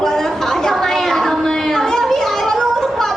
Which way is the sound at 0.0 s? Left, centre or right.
Centre.